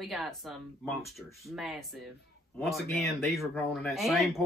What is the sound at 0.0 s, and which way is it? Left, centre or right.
Speech, centre.